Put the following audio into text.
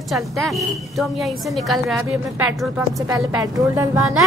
चलते हैं। तो हम यहीं से निकल रहे हैं। अभी हमें पेट्रोल पंप से पहले पेट्रोल डलवाना है।